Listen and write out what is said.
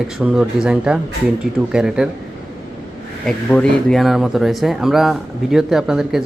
সুন্দর ডিজাইনটা, 22 ক্যারেটের, 1 ভরি 2 আনার মতো রয়েছে। আমরা ভিডিওতে আপনাদেরকে।